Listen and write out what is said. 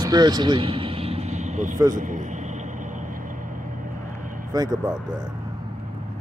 Spiritually, but physically. Think about that.